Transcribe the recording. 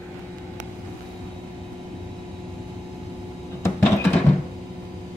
(no speech)